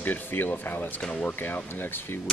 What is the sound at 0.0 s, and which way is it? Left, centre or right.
Speech, left.